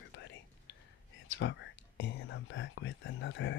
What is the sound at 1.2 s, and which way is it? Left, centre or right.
Speech, left.